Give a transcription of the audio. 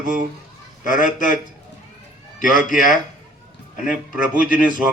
પ્રભુ તરત જ ત્યાં ગયા અને પ્રભુજીને.